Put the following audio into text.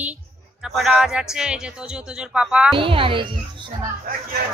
তারপর রাজ আছে, এই যে তোজো, তোজোর পাপা, আর এই যে সোনা।